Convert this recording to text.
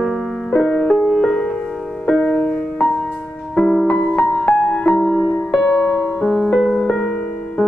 (no speech)